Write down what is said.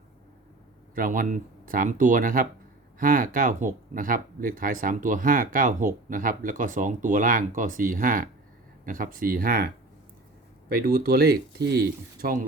รางวัล 3 ตัวนะครับ 596 นะครับ เลขท้าย 3 ตัว 596 นะครับ แล้วก็ 2 ตัวล่างก็ 45 นะครับ 45 ไปดูตัวเลขที่ช่อง